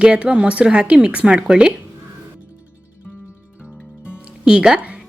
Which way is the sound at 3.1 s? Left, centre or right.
Left.